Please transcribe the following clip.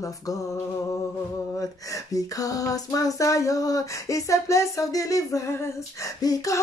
Of God. Because Mount Zion is a place of deliverance. Because